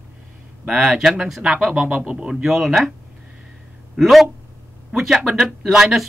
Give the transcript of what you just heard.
បាទអញ្ចឹងនឹងស្ដាប់បងប្អូនយល់ណាលោកវិជ្ជបណ្ឌិត Linus។